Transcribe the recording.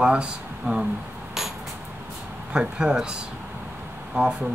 Glass pipettes off of